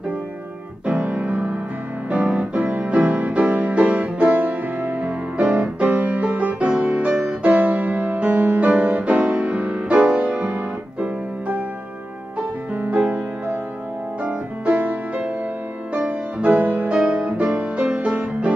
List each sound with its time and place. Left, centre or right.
0.8 s keyboard: right
2.0 s music: right
12.8 s music: right